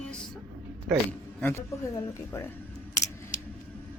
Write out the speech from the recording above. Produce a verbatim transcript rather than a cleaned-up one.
তাই। অল্প হয়ে গেল কি করে?